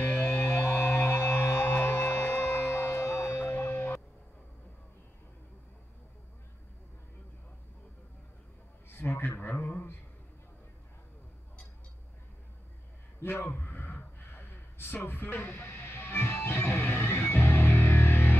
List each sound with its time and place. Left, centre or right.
0.0 s music: left
3.1 s music: left
8.8 s a sound: left
9.5 s speech: left
13.2 s a sound: left
15.0 s speech: left
15.5 s music: left